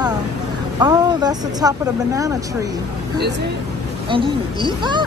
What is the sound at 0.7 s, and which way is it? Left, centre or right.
Speech, centre.